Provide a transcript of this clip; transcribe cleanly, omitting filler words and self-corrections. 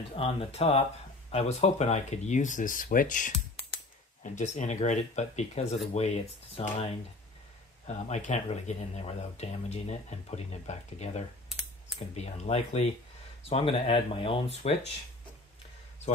On the top, I was hoping I could use this switch and just integrate it, but because of the way it's designed, I can't really get in there without damaging it and putting it back together. It's going to be unlikely. So I'm going to add my own switch. So